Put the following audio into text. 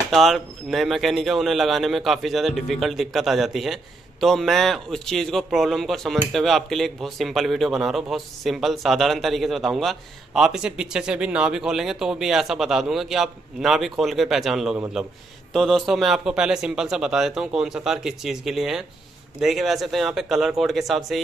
तार नए मैकेनिक है उन्हें लगाने में काफ़ी ज़्यादा डिफ़िकल्ट दिक्कत आ जाती है। तो मैं उस चीज़ को, प्रॉब्लम को समझते हुए आपके लिए एक बहुत सिंपल वीडियो बना रहा हूँ। बहुत सिंपल साधारण तरीके से बताऊंगा। आप इसे पीछे से भी ना भी खोलेंगे तो भी ऐसा बता दूंगा कि आप ना भी खोल के पहचान लोगे मतलब। तो दोस्तों मैं आपको पहले सिंपल सा बता देता हूँ कौन सा तार किस चीज़ के लिए है। देखिए वैसे तो यहाँ पे कलर कोड के हिसाब से।